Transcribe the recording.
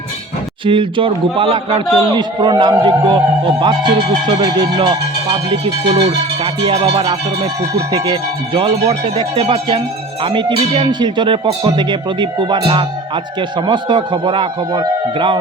Silchar Gopal আখড়ার 40 pro নামযজ্ঞ ও বাৎসরিক উৎসবের জন্য পাবলিক স্কুলের কাটিয়া বাবার আশ্রমের পুকুর থেকে জল ভরতে দেখতে পাচ্ছেন। আমি TV10 শিলচরের পক্ষ থেকে প্রদীপ কুমার নাথ আজকে সমস্ত খবরাখবর গ্রাউন্ড।